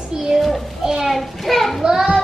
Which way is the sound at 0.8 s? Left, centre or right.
Centre.